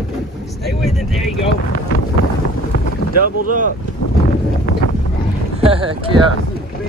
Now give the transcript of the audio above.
Stay with it. There you go. Doubled up. Heck yeah.